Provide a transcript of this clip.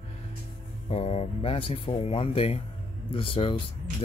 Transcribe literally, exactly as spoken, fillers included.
Uh, balancing for one day the sales.